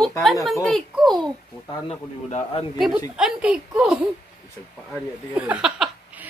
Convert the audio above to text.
Butan man kay ko. Putana ko di budaan. Kay butan kay ko. Isagpaan niya di karon.